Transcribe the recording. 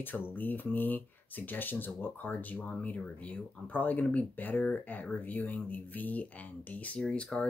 To leave me suggestions of what cards you want me to review. I'm probably going to be better at reviewing the V and D series cards.